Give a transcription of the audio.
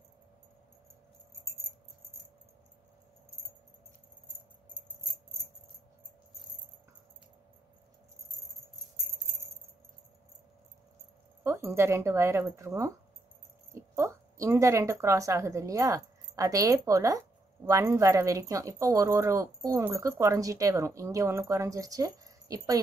இப்போது இந்த ரெண்டு வயரை விட்டுருவோம். இப்போது இந்த ரெண்டு கிராஸ் ஆகுது இல்லையா, அதே போல் 1 வர வரைக்கும். இப்போ ஒரு ஒரு பூ உங்களுக்கு குறைஞ்சிட்டே வரும். இங்கே ஒன்று குறைஞ்சிருச்சு. இப்போ.